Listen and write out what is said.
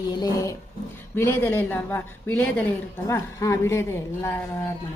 ಎಲೆ, ವೀಳ್ಯದೆಲೆ ಇಲ್ಲ ಅಲ್ವಾ? ವೀಳ್ಯದೆಲೆ ಇರುತ್ತಲ್ವ, ಹಾಂ, ವೀಳ್ಯದೆಲೆ ಎಲ್ಲರ ಮನೆ.